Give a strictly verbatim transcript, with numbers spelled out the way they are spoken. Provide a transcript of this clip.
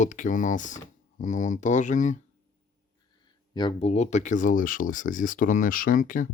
Колодки у нас в навантаженні. Як було, так і залишилося. Зі сторони шимки.